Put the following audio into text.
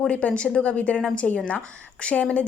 കൂടി പെൻഷൻ തുക വിതരണം ചെയ്യുന്ന ക്ഷേമനിധി.